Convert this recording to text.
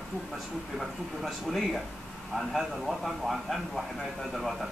مكتوب بمسؤولية عن هذا الوطن وعن أمن وحماية هذا الوطن.